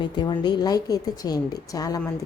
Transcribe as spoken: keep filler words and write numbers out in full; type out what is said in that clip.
అయితే ఇవ్వండి, లైక్ అయితే చేయండి. చాలామంది.